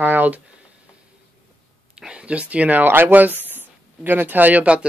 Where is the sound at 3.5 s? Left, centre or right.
Right.